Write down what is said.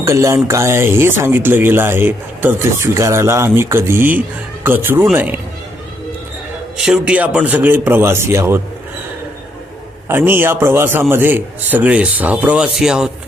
कल्याण काय आहे हे सांगितलं गेलं आहे, तर ते स्वीकारायला आम्ही कधीही कचरू नये. शेवटी आपण सगळे प्रवासी आहोत आणि या प्रवासामध्ये सगळे सहप्रवासी आहोत.